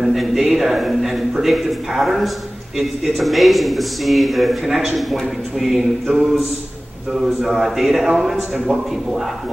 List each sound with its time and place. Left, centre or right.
0.0 s speech: centre
6.0 s speech: centre
7.2 s speech: centre